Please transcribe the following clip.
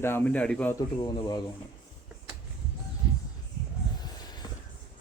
ഡാമിന്റെ അടിഭാഗത്തോട്ട് പോകുന്ന ഭാഗമാണ്.